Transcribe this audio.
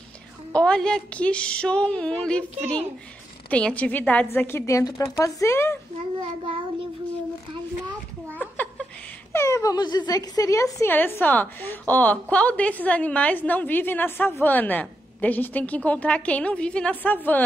Olha que show, um livrinho. Tem atividades aqui dentro pra fazer. Mas agora o livrinho no Luccas Neto, é? É, vamos dizer que seria assim, olha só. Ó, qual desses animais não vive na savana? Daí a gente tem que encontrar quem não vive na savana.